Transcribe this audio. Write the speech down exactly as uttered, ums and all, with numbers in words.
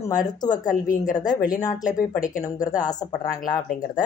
மருத்துவ கல்விங்கிறத வெளிநாட்டில் போய் படிக்கணுங்கிறத ஆசைப்படுறாங்களா அப்படிங்கிறத.